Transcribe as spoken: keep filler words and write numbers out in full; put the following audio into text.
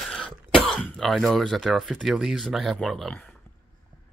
All I know is that there are fifty of these, and I have one of them.